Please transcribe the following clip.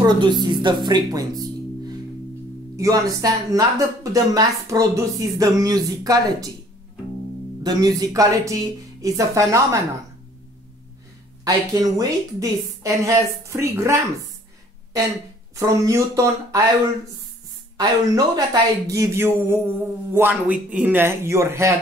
Produces the frequency. You understand? Not the mass produces the musicality. The musicality is a phenomenon. I can weight this and has 3 grams. And from Newton, I will know that I give you one in your head.